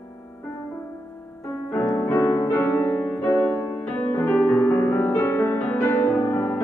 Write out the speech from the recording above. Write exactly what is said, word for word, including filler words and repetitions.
(no speech)